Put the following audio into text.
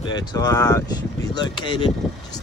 Spare tire should be located just